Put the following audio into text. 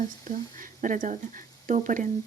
असतं. बरं जाऊ द्या तोपर्यंत.